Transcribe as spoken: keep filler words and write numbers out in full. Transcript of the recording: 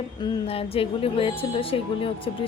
যেগুলি হয়েছিল সেগুলি হচ্ছে।